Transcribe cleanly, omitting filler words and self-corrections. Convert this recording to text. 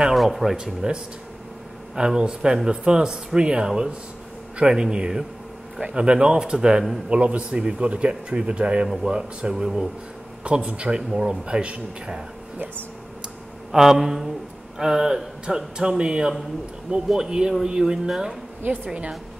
Hour operating list, and we'll spend the first 3 hours training you. Great. And then after then, well, obviously we've got to get through the day and the work, so we will concentrate more on patient care. Yes. Tell me, what year are you in now? Year 3 now.